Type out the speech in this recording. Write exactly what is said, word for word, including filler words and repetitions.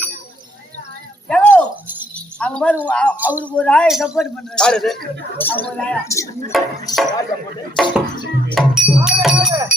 ஏதோ அங்க பாரு, உங்க- அ- அவருக்கு ஒரு ஆயா சப்போர்ட் பண்றாரு. யார் இது? அவங்க ஒரு ஆயா. யார் support?